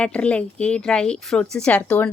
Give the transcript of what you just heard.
ബാറ്ററിലേക്ക് dry fruits ചേർത്തുകൊണ്ട്.